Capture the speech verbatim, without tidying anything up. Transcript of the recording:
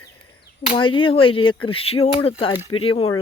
വലിയ വലിയ കൃഷിയോട് താല്പര്യമുള്ള.